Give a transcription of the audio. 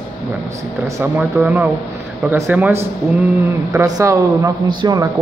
Bueno, si trazamos esto de nuevo, lo que hacemos es un trazado de una función, la cual